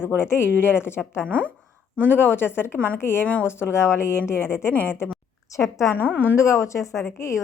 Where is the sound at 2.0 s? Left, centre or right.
Left.